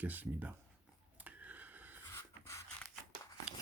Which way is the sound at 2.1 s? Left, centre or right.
Left.